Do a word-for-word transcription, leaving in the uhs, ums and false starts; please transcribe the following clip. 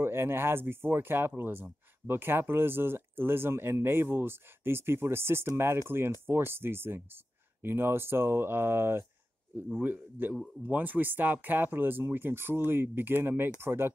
And it has before capitalism. But capitalism enables these people to systematically enforce these things, you know. So uh, we, once we stop capitalism, we can truly begin to make productive.